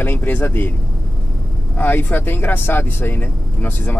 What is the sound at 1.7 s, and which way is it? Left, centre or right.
Speech, left.